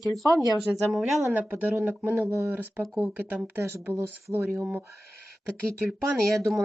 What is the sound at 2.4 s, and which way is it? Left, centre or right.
Speech, right.